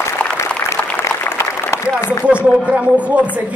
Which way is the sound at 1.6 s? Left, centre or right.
Left.